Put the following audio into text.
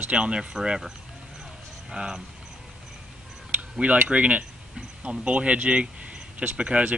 Stay on there forever. We like rigging it on the bullhead jig just because